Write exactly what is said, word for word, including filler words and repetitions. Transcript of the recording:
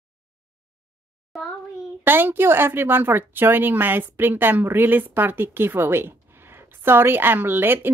Sorry. Thank you everyone for joining my springtime release party giveaway. Sorry I'm late in.